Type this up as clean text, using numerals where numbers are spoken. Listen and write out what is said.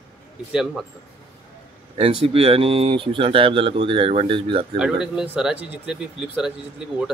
इतले आमी मागता. NCP आनी शिवसेना टायप जाल्यार तुका कितें एडवांटेज बी जातली? एडवांटेज म्हणजे सराची जितले बी, फिलीप सराची जितले बी वोट.